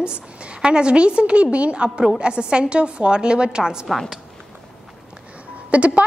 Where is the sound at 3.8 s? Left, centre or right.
Centre.